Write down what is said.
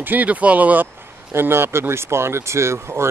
Continue to follow up and not been responded to or